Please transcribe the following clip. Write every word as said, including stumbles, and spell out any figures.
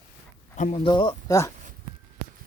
한 번 더. 야.